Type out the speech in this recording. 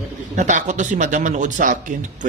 Natakot na si Madam manood sa akin.